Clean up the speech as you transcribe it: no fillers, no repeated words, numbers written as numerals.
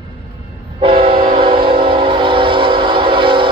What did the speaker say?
(no speech)